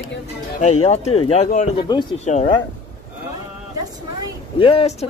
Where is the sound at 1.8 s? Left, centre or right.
Centre.